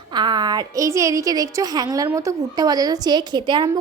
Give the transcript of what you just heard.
আর এই যে এদিকে দেখছো হ্যাংলার মতো ভুট্টা ভাজাটা চেয়ে খেতে আরম্ভ।